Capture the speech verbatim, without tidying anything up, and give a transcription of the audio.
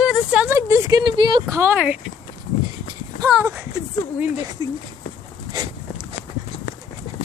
It sounds like there's gonna be a car. Huh? It's the wind, I think.